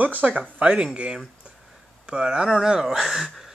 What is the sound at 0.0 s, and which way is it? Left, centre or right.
Speech, right.